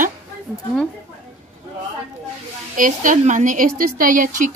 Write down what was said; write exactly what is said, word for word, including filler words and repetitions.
Uh-huh. Esta, esta es talla chica.